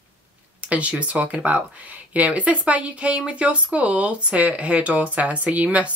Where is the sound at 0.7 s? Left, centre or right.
Right.